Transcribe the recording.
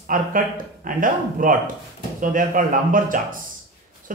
Are cut and brought. So they are called lumberjacks. So